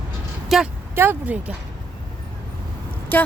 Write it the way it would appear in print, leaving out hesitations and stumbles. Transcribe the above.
Gel, gel buraya gel. Gel.